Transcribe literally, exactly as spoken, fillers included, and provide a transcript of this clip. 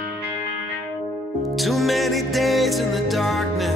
Too many days in the darkness.